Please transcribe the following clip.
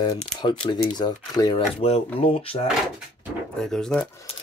And hopefully these are clear as well. Launch that. There goes that.